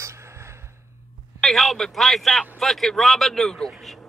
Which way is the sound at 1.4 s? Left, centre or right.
Centre.